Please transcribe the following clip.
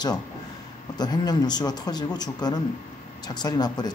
어떤 횡령 뉴스가 터지고 주가는 작살이 나버렸죠.